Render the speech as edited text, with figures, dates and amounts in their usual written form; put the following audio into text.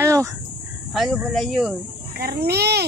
Halo. Halo pala yun. Karne.